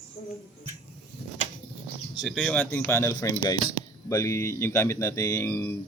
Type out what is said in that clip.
So ito yung ating panel frame, guys. Bali, yung gamit nating